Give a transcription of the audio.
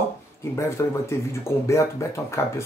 Em breve também vai ter vídeo com o Beto. Beto é uma pessoa.